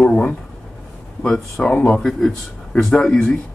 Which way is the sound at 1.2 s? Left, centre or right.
Centre.